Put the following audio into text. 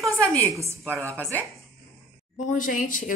Meus amigos, bora lá fazer? Bom, gente, eu